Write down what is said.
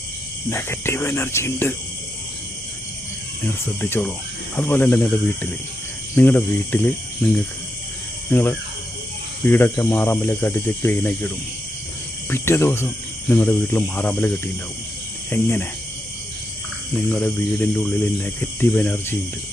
Negative energy ഉണ്ട്. നിങ്ങൾ ശ്രദ്ധിച്ചോളൂ. അതുപോലെ തന്നെ നിങ്ങളുടെ വീട്ടിൽ നിങ്ങൾ വീടൊക്കെ മാറാമ്പലൊക്കെ അടിച്ച് ക്ലീനാക്കി ഇടും. പിറ്റേ ദിവസം നിങ്ങളുടെ വീട്ടിൽ മാറാമ്പല കെട്ടിയിട്ടുണ്ടാവും. എങ്ങനെ? നിങ്ങളുടെ വീടിന്റെ ഉള്ളിൽ നെഗറ്റീവ് എനർജി ഉണ്ട്.